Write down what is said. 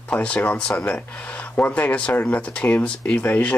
Placing on Sunday. One thing is certain, that the team's evasion.